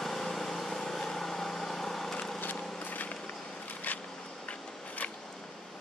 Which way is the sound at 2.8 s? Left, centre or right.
Left.